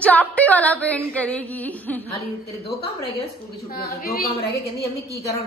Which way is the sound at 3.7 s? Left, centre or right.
Left.